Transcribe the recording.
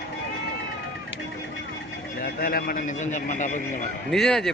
జాతరమంటే నిజం చెప్పమంటే అబద్ధం చెప్పమంటే? నిజమే.